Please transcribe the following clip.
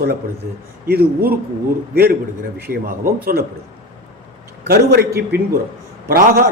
சொல்லப்படுது. இது ஊருக்கு ஊர் வேறுபடுகிற விஷயமாகவும் சொல்லப்படுது. கருவறைக்கு பின்புறம் பிராகாரம்.